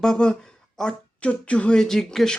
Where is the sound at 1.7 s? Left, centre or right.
Centre.